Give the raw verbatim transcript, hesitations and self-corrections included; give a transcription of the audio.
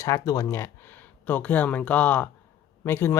ชาร์จด่วนเนี่ย ตัวเครื่องมันก็ ไม่ขึ้นว่า